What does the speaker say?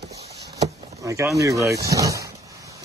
I got a new route.